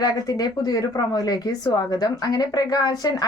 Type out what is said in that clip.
രാഗത്തിന്റെ പുതിയൊരു പ്രൊമോയിലേക്ക് സ്വാഗതം. അങ്ങനെ പ്രകാശൻ